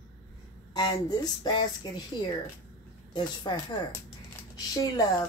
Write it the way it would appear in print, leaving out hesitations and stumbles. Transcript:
And this basket here is for her. She loves.